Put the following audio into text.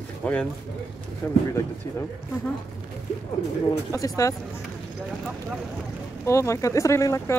Morgen. I really like the tea though. Was ist das? Oh my God, it's really like a